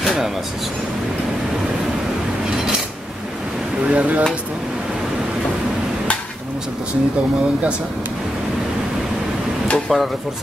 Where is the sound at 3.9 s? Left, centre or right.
Right.